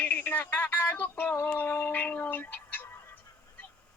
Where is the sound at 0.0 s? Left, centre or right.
Left.